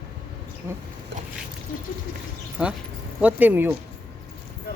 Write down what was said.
Huh? What name you?